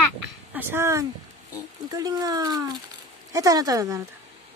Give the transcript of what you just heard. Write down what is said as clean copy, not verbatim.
Asan? Ang galing ah. Ito na, ito na, ito na.